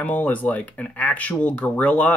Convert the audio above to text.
is like an actual gorilla.